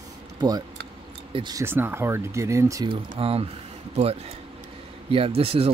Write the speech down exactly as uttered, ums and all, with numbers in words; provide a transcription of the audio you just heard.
But it's just not hard to get into. Um, but yeah, this is a